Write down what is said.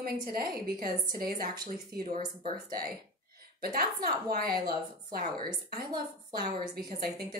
Today because today is actually Theodore's birthday. But that's not why I love flowers. I love flowers because I think that